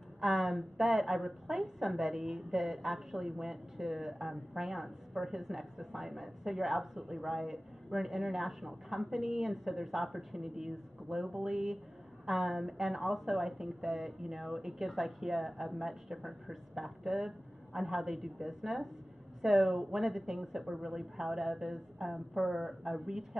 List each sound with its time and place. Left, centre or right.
0.2 s a woman's voice: centre